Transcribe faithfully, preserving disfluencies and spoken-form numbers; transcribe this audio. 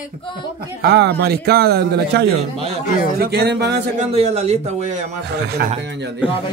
Ah, mariscada, de la Chayo. Vaya. Si quieren van sacando ya la lista, voy a llamar para que la tengan ya lista.